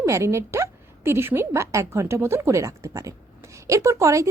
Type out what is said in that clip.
ম্যারিনেটটা 30 minute বা 1 ঘন্টা মতন করে রাখতে পারেন। এরপর কড়াইতে